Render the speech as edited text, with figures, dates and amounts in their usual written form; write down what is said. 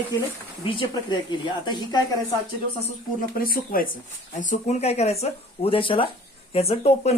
केलं, बीज प्रक्रिया केली. आता ही काय करायचं, आजच्या दिवस असंच पूर्णपणे सुकवायचं आणि सुकवून काय करायचं, उद्याच्याला त्याचं टोपण.